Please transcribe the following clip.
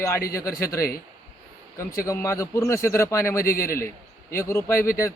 2.5 acre क्षेत्र आहे. कमसे कम माझं पूर्ण क्षेत्र पाण्यामध्ये गेलेलं आहे. एक रुपया बी त्या.